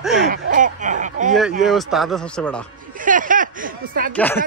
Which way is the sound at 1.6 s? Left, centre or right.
Centre.